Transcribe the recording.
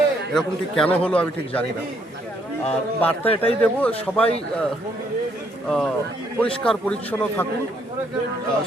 এরকম ঠিক কেন হলো আমি ঠিক জানি না। আর বার্তা এটাই দেব, সবাই পরিষ্কার পরিচ্ছন্ন থাকুন।